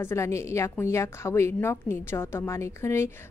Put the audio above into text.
Sajlani yakung yak khawi nokni joto manwi khwnwi.